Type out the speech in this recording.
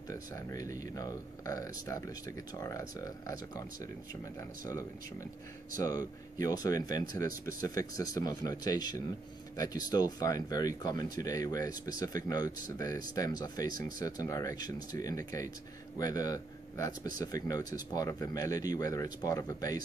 This and really, established the guitar as a concert instrument and a solo instrument. So he also invented a specific system of notation that you still find very common today, where specific notes, the stems are facing certain directions to indicate whether that specific note is part of the melody, whether it's part of a bass.